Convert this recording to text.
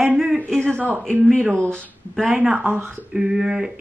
En nu is het al inmiddels bijna 8 uur.